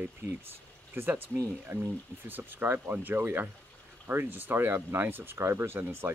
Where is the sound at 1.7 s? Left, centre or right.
Right.